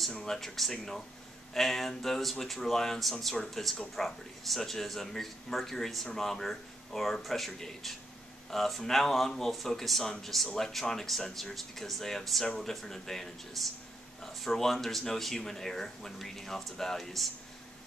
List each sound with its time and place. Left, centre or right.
0.1 s speech: centre